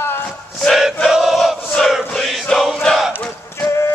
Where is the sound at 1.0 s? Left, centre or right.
Centre.